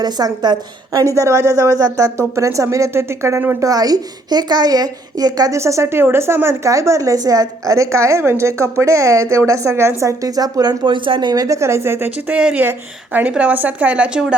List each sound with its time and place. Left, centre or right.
0.0 s a woman's voice: right
0.9 s a woman's voice: right
3.6 s a woman's voice: right
5.5 s a woman's voice: right
12.3 s speech: centre